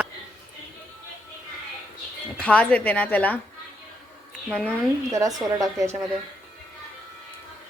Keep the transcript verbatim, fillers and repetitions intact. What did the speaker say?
खाज येते ना त्याला, म्हणून जरा सोलं टाकते याच्यामध्ये.